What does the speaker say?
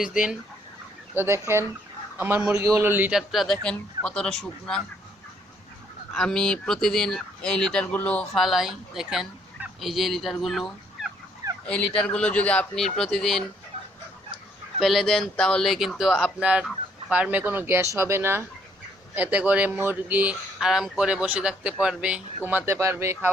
দিন। তো দেখেন আমার মুরগিগুলো লিটারটা দেখেন কতটা শুকনা। আমি প্রতিদিন এই লিটারগুলো ফালাই। দেখেন এই যে লিটারগুলো, এই লিটারগুলো যদি আপনি প্রতিদিন ফেলে দেন তাহলে কিন্তু আপনার ফার্মে কোনো গ্যাস হবে না। এতে করে মুরগি আরাম করে বসে থাকতে পারবে, ঘুমাতে পারবে, খাওয়া।